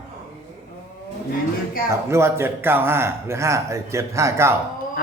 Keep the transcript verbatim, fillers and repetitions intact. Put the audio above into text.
ครับหรือว่าเจ็ดเก้าห้าหรือห้าไอ้เจ็ดห้าเก้า